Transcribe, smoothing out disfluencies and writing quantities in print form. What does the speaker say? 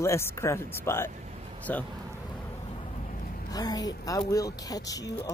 Less crowded spot. So, all right, I will catch you